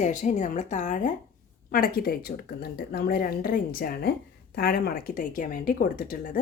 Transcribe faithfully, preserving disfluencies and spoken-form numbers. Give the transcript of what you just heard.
ശേഷം ഇനി നമ്മൾ താഴെ മടക്കി തയ്ച്ച് കൊടുക്കുന്നുണ്ട്. നമ്മൾ രണ്ടര ഇഞ്ചാണ് താഴെ മടക്കി തയ്ക്കാൻ വേണ്ടി കൊടുത്തിട്ടുള്ളത്.